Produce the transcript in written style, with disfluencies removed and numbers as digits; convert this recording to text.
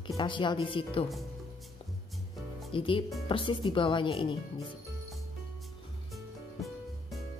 Kita syal di situ. Jadi persis di bawahnya ini. Di situ.